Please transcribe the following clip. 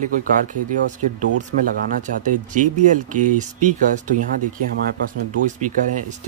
कोई कार खरीदी और उसके डोर्स में लगाना चाहते हैं JBL के स्पीकर्स, तो यहाँ देखिए हमारे पास में दो स्पीकर हैं।